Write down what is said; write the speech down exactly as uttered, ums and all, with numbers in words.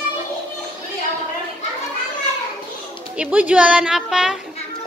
Ibu jualan apa?